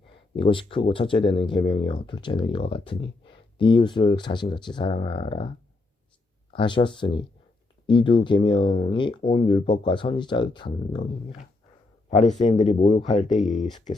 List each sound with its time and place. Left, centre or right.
0.3 s speech: left
6.5 s speech: left
13.3 s speech: centre